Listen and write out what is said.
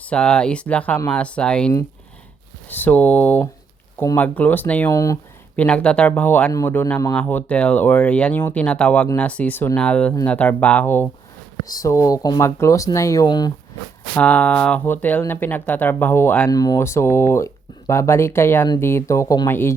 Sa isla ka ma-assign. So, kung mag-close na yung pinagtatrabahoan mo doon na mga hotel or yan yung tinatawag na seasonal na trabaho. So, kung mag-close na yung hotel na pinagtatrabahoan mo, so babalik ka yan dito kung may